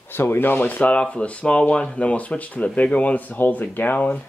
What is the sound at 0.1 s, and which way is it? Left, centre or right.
Speech, left.